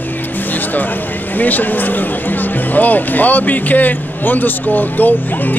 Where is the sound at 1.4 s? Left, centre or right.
Left.